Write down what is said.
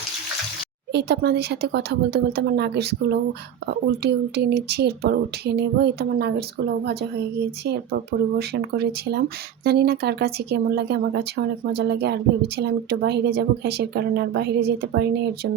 এই তো আপনাদের সাথে কথা বলতে বলতে আমার নাগেটসগুলো উল্টে উল্টে নিচ্ছি, এরপর উঠিয়ে নেব। এই তো আমার নাগেটসগুলোও ভাজা হয়ে গিয়েছে, এরপর পরিবেশন করেছিলাম। জানি না কার কাছে কেমন লাগে, আমার কাছে অনেক মজা লাগে। আর ভেবেছিলাম একটু বাইরে যাব, গ্যাসের কারণে আর বাইরে যেতে পারিনি, এর জন্য।